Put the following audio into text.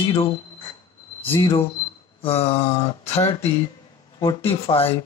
0 0 30 45.